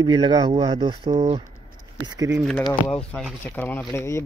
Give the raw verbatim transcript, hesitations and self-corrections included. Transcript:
भी लगा हुआ है दोस्तों, स्क्रीन भी लगा हुआ है, उस साइड से चेक करवाना पड़ेगा। ये।